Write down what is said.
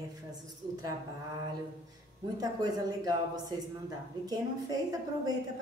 O trabalho, muita coisa legal vocês mandaram. E quem não fez, aproveita.